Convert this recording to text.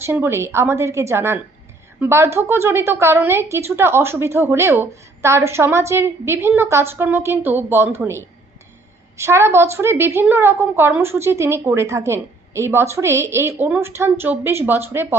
বলে আমাদেরকে জানান। বার্ধক্যজনিত কারণে কিছুটা অসুবিধা হলেও তার সমাজের বিভিন্ন কাজকর্ম কিন্তু বন্ধ নেই। সারা বছরে বিভিন্ন রকম কর্মসূচি তিনি করে থাকেন। এই বছরে এই অনুষ্ঠান 24 বছরে।